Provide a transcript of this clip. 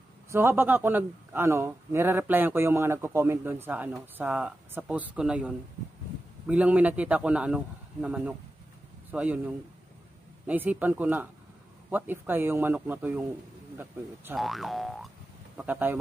So habang ako nire-replyan ko yung mga nagko-comment doon sa post ko na yun, biglang may nakita ko na na manok. So ayun, yung naisipan ko na what if kaya yung manok na to yung charot lang. Baka tayo.